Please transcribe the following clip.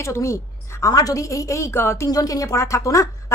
তুমি আমার যদি এই তিনজনকে নিয়ে পড়ার থাকতো না।